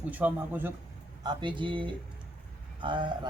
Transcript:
પૂછવા માગું છું કે આપે જે આ